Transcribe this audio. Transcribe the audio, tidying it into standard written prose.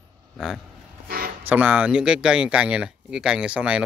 Đấy. Xong là những cái cây cành này này, những cái cành này sau này nó.